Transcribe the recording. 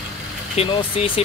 Kinosisi.